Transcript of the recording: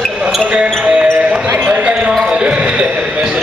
早速、本日の大会のルールについて説明して。